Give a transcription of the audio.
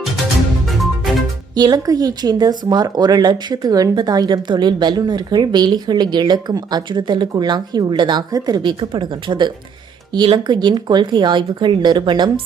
இலங்கையைச் சேர்ந்த சுமார் 1,80,000 தொழில் வல்லுநர்கள் வேலைகளை இழக்கும் அச்சுறுத்தலுக்குள்ளாகியுள்ளதாக தெரிவிக்கப்படுகின்றது. இலங்கையின் கொள்கை ஆய்வுகள் நிறுவனம்.